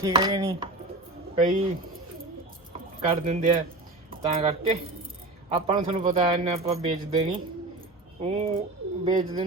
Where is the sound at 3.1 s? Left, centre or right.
Right.